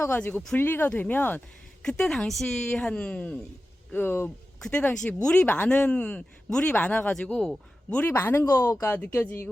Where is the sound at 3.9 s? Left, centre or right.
Left.